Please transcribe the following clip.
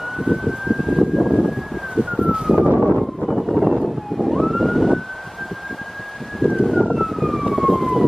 (no speech)